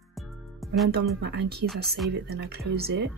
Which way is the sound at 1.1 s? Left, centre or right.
Right.